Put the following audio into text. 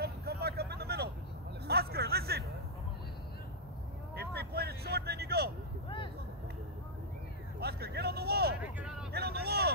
Come back up in the middle. Oscar, listen. If they play it short, then you go. Oscar, get on the wall. Get on the wall.